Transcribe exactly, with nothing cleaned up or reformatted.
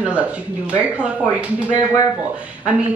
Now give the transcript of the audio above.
Of looks. You can do very colorful, you can do very wearable. I mean,